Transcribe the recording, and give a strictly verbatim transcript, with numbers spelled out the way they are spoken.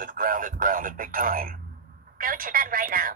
Grounded, grounded big time. Go to bed right now.